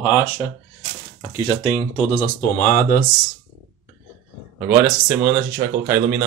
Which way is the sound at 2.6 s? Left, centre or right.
Left.